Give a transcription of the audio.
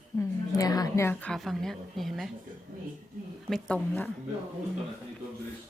เนี่ยค่ะ เนี่ยขาฝั่งเนี้ยนี่เห็นไหม ไม่ตรงละ Muistan, että niitä on siis.